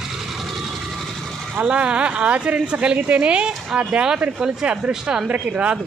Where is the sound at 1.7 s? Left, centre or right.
Right.